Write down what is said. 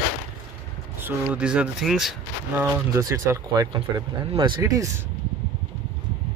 So these are the things. Now the seats are quite comfortable, and Mercedes.